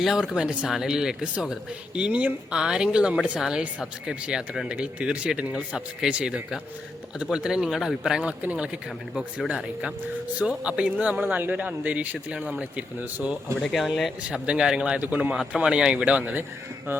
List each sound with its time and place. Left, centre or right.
0.0 s speech: centre
8.2 s speech: centre
13.6 s speech: centre
13.8 s speech: centre
14.4 s speech: centre
16.9 s speech: right